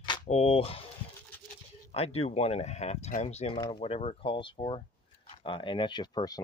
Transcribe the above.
Oh, I do 1.5 times the amount of whatever it calls for, and that's just personal.